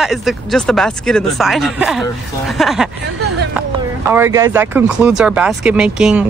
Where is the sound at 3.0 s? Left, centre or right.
Right.